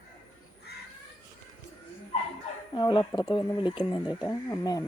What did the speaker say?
അവളപ്പുറത്ത് വന്ന് വിളിക്കുന്നുണ്ട് കേട്ടോ, അമ്മ.